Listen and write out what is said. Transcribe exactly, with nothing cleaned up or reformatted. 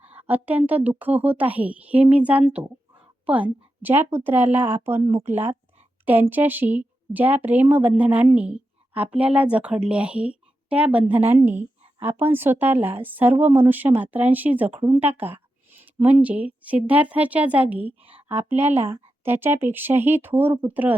अत्यंत दुःख होत आहे हे मी जाणतो. पण ज्या पुत्राला आपण मुकलात, त्याच्याशी ज्या प्रेमबंधनांनी आपल्याला जखडले आहे त्या बंधनांनी आपण स्वतःला सर्व मनुष्यमात्रांशी जखडून टाका. म्हणजे सिद्धार्थाच्या जागी आपल्याला त्याच्यापेक्षाही थोर पुत्र.